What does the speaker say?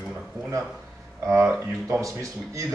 Milijuna kuna i u tom smislu i.